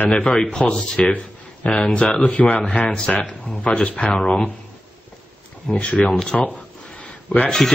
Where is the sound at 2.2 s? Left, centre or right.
Left.